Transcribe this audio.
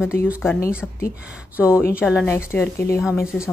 मैं तो यूज़ कर नहीं सकती। सो इंशाल्लाह नेक्स्ट ईयर के लिए हम इसे।